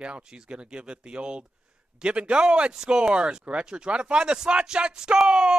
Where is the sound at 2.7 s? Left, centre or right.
Centre.